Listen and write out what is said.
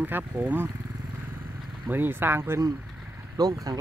ครับผม มื้อนี้ช่างเพิ่นลงข้าง